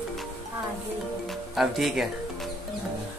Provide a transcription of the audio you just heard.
हाँ ठीक है। अब ठीक है।